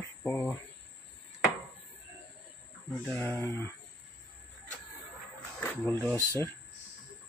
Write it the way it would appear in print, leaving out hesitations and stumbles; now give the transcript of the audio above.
For the bulldozer.